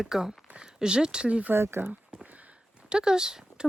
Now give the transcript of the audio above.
Życzliwego. Czegoś, czym